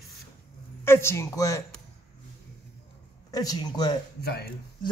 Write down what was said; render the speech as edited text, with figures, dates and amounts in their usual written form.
E 5. E 5. Zael.